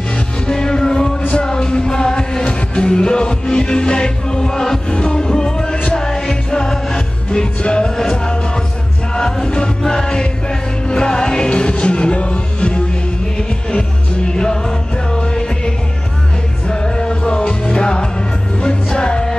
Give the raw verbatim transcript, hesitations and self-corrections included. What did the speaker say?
ไม่รู้ทำไม ก็หลงอยู่ในภวังค์ของหัวใจเธอ ไม่เจอทางออกสักทางก็ไม่เป็นไรจะหลงอยู่อย่างนี้จะยอมโดยดีให้เธอบงการหัวใจ